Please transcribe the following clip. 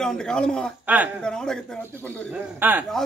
ஆண்டு காலமா இந்த நாடகத்தை நடத்தி கொண்டு வருகிறேன்.